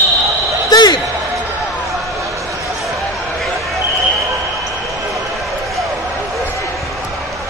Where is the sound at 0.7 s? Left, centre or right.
Left.